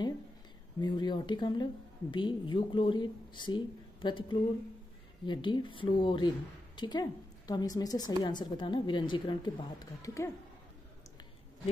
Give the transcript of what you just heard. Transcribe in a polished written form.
ए muriatic अम्ल, B यूक्लोरिन, सी प्रतिक्लोर या D fluorine. ठीक है, तो हम इसमें से सही आंसर बताना विरंजीकरण के बाद का। ठीक है।